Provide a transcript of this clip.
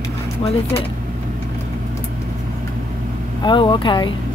What is it? Oh, okay.